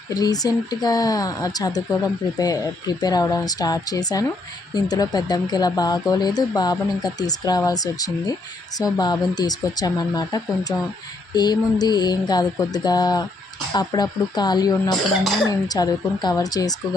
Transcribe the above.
రీసెంట్గా చదువుకోవడం ప్రిపేర్ అవ్వడం స్టార్ట్ చేశాను. ఇంతలో పెద్దమ్మకి ఇలా బాగోలేదు, బాబుని ఇంకా తీసుకురావాల్సి వచ్చింది. సో బాబుని తీసుకొచ్చామన్నమాట. కొంచెం ఏముంది ఏం కాదు, కొద్దిగా అప్పుడప్పుడు ఖాళీ ఉన్నప్పుడన్నా నేను చదువుకుని కవర్ చేసుకో.